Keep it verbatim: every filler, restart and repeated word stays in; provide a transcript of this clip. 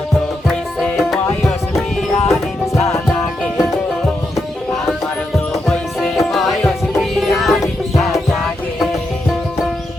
তো হইছে বয়স, বিয়ার ইচ্ছা জাগে গো। আমার তো হইছে বয়স, বিয়ার ইচ্ছা জাগে।